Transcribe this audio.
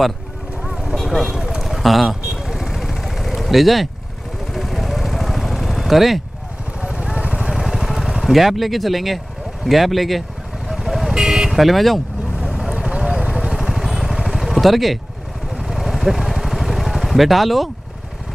पर। हाँ ले जाएं, करें, गैप लेके चलेंगे, गैप लेके। पहले मैं जाऊं उतर के, बैठा लो।